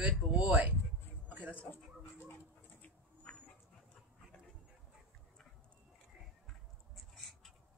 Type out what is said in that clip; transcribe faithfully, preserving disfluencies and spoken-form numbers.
Good boy. Okay, let's go.